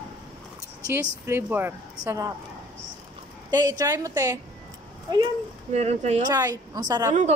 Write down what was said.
Cheese flavor. Sarap. Te, try mo, te. Ayan. Meron sa'yo? Try. Ang sarap. Anong